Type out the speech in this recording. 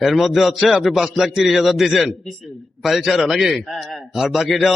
এর মধ্যে হচ্ছে আপনি 5,30,000 দিয়েছেন ফাইল ছাড়া নাকি? হ্যাঁ। আর বাকিটা।